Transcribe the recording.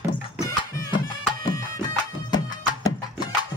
(no speech)